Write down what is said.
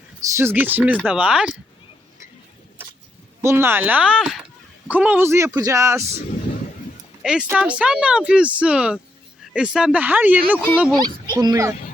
Süzgecimiz de var. Bunlarla kum havuzu yapacağız. Eslem, sen ne yapıyorsun? Eslem de her yerine kuma bulunuyor.